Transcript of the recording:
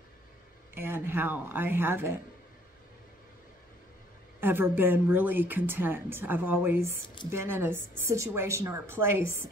And how I haven't ever been really content. I've always been in a situation or a place.